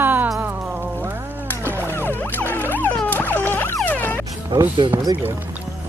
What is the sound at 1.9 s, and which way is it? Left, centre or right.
Music, left.